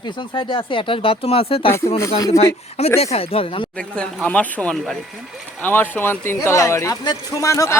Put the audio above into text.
পিছন সাইডে আছে অ্যাটাচ বাথরুম আছে, তার মনে করেন যে ভাই আমি দেখাই, ধরেন আমি দেখছেন আমার সমান বাড়ি, আমার সমান তিনতলা বাড়ি। আপনার সমান হোক।